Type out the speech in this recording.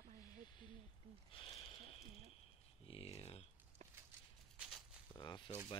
My happy nappy catnip. Yeah. I feel bad.